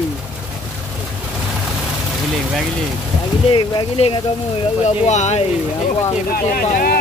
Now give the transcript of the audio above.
Giling, giling. Giling, giling atau mu, ya buah ai. Ya buah, buah.